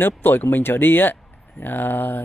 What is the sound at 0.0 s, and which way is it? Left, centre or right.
Speech, left.